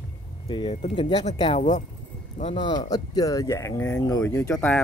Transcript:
Thì tính cảnh giác nó cao đó, nó ít dạng người như chó ta.